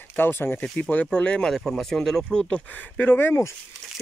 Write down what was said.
Causan este tipo de problemas de formación de los frutos, pero vemos.